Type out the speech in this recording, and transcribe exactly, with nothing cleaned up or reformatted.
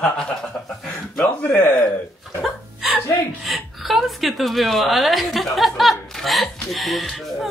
Dobre! Dzięki! Chamskie to było, ale... Tam sobie. Chamskie, kurde.